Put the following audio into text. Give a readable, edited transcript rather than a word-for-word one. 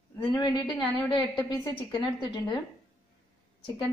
ഇതിന് വേണ്ടിയിട്ട് ഞാനിവിടെ 8 പീസ് ചിക്കൻ എടുത്തിട്ടുണ്ട്. ചിക്കൻ.